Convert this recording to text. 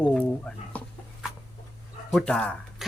ปู่อัน พุทธา